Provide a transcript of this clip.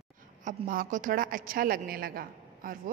अब माँ को थोड़ा अच्छा लगने लगा और वो।